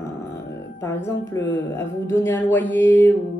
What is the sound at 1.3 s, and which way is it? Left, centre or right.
A woman's voice, centre.